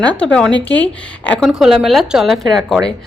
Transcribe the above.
না, তবে অনেকেই এখন খোলামেলা চলাফেরা করে।